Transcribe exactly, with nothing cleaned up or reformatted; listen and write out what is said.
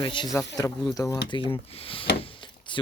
Речі, завтра буду давати їм.